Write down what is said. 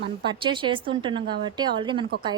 మనం పర్చేస్ చేస్తుంటున్నాం కాబట్టి ఆల్రెడీ మనకు ఒక